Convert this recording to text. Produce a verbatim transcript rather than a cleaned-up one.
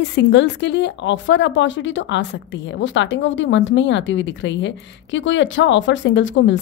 Singles के लिए offer opportunity तो आ सकती है, वो starting of the month में ही आती हुई दिख रही है कि कोई अच्छा ऑफर सिंगल्स को मिल।